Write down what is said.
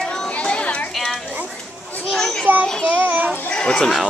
And What's an